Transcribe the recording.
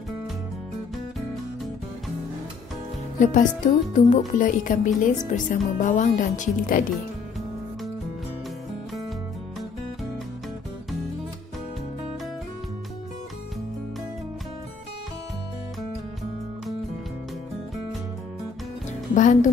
Lepas tu, tumbuk pula ikan bilis bersama bawang dan cili tadi. Bahan